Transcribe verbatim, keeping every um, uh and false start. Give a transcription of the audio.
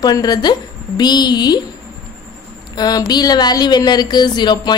பண்ணுறது பிஇ. பியில் வேல்யூ என்ன இருக்குது? ஜீரோ.